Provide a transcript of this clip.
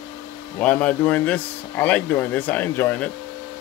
Why am I doing this? I like doing this. I enjoy it.